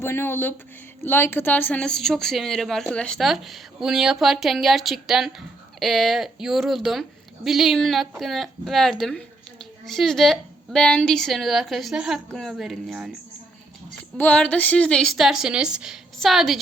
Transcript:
Abone olup like atarsanız çok sevinirim arkadaşlar. Bunu yaparken gerçekten yoruldum. Bileğimin hakkını verdim. Siz de beğendiyseniz arkadaşlar hakkımı verin yani. Bu arada siz de isterseniz sadece